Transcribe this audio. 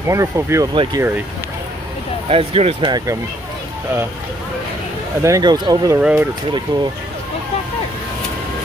Wonderful view of Lake Erie. As good as Magnum. And then it goes over the road. It's really cool. What's back there?